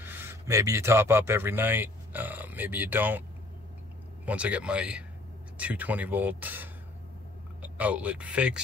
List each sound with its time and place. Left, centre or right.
0.0 s speech: centre
4.3 s speech: centre